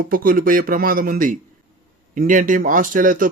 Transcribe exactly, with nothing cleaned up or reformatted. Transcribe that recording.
కుప్పకూలిపోయే ప్రమాదం ఉంది. Indian team ఆస్ట్రేలియాతో.